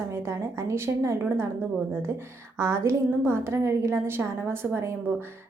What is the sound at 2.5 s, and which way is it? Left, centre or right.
A woman's voice, right.